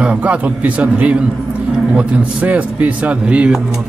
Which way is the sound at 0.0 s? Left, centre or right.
Centre.